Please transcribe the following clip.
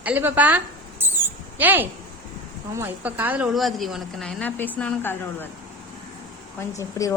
அல்ல பாப்பா, ஏய் ஆமா, இப்ப காதுல விழுவாதுடி உனக்கு. நான் என்ன பேசினாலும் காதுல விழுவாது. கொஞ்சம் இப்படி.